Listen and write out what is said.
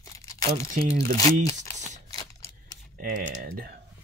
Umpteen the Beasts, and